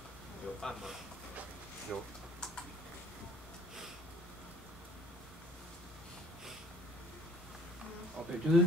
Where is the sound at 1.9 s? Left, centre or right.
Centre.